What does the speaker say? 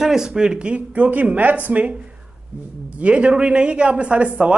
Speed की, क्योंकि maths में ये जरूरी नहीं है कि आपने सारे सवाल।